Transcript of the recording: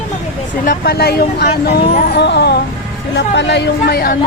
Sila pala yung ano, oo. Sila pala yung may ano.